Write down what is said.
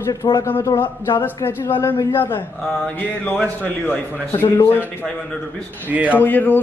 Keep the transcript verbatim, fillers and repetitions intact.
Budget थोड़ा कम है, थोड़ा ज़्यादा स्क्रैचेस वाला मिल जाता है। आ, ये lowest value iPhone S अच्छा, lowest seventy five hundred rupees. ये तो ये रोज।